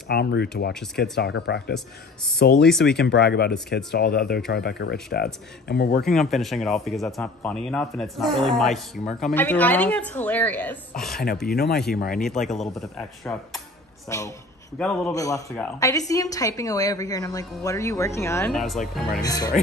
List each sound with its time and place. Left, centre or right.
0.1 s speech: left
6.0 s speech: centre
11.4 s speech: left
12.4 s a woman's voice: centre
19.2 s a woman's voice: centre